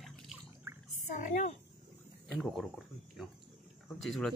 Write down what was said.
Besarnya. Jangan kukur-kukur. Yo. Kecik sebelah.